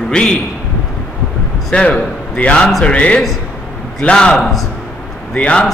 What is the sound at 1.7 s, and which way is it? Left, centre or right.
A man's voice, centre.